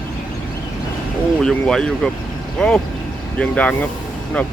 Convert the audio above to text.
โอ้ยังไหวอยู่ครับโอ้ ยังดังครับน่า